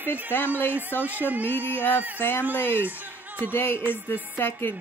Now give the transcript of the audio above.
Family, social media family. Today is the second